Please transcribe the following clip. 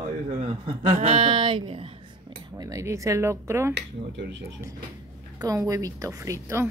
Ay, Dios. Bueno, ahí dice locro. Sin autorización. Con huevito frito.